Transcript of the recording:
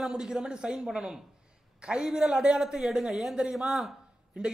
முடிக்கிறோம்னு sign பண்ணணும். கைவிரல் அடையாளத்தை எடுங்க. ஏன் தெரியுமா? இன்றைக்கு